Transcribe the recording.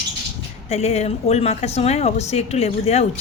তাইলে ওল মাখার সময় অবশ্যই একটু লেবু দেওয়া উচিত।